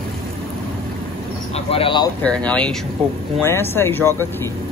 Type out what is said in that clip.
Agora ela alterna, ela enche um pouco com essa e joga aqui.